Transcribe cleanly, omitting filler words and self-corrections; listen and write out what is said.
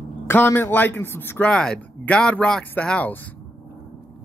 Comment, like, and subscribe. God rocks the house.